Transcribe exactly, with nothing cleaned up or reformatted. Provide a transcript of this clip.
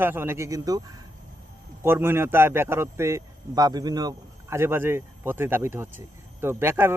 অনেকে কিন্তু কর্মহীনতা, বেকারত্বে বা বিভিন্ন আজে বাজে পথে ধাবিত হচ্ছে। তো বেকার।